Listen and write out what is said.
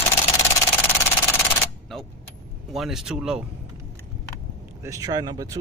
Nope. One is too low. Let's try number two.